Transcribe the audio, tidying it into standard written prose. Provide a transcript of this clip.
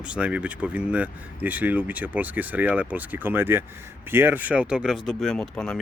Przynajmniej być powinny, jeśli lubicie polskie seriale, polskie komedie. Pierwszy autograf zdobyłem od pana.